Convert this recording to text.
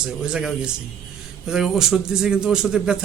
ওই জায়গায় গেছি, ওই জায়গায় ওষুধ দিয়েছে, কিন্তু ওষুধে ব্যথা।